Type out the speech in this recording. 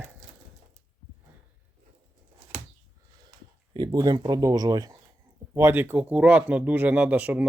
І будемо продовжувати. Вадік, акуратно, дуже треба, щоб